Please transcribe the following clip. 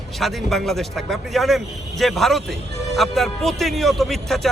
স্বাধীন বাংলাদেশ থাকবে। আপনি জানেন যে ভারতে আপনার প্রতিনিয়ত মিথ্যাচার।